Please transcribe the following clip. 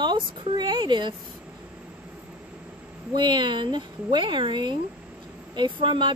Most creative when wearing a From My